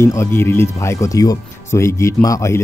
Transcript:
दिन अघि रिलिज भएको थियो। सोही गीतमा अहिले।